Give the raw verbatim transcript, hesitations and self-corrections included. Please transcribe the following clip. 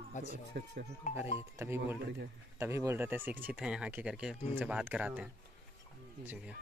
अच्छा अच्छा। अरे तभी बोल रहे थे, तभी बोल रहे थे शिक्षित हैं यहाँ के करके, उनसे बात कराते हैं। जी भैया।